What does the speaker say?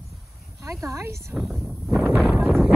Hi guys.